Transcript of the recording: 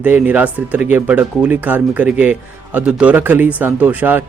ನಿರಾಶ್ರಿತರಿಗೆ, ಬಡ ಕೂಲಿ ಕಾರ್ಮಿಕರಿಗೆ ಅದು ದೊರಕಲಿ, ಸಂತೋಷ.